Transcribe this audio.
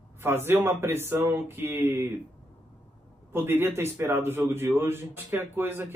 Fazer uma pressão que poderia ter esperado o jogo de hoje. Acho que é coisa que